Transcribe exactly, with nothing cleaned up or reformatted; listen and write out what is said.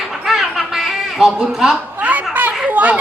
ขอบคุณครับ เฮ้ยเป็นหัว